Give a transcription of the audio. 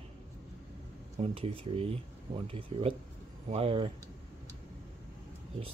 1, 2, 3, 1, 2, 3. What? Why are there's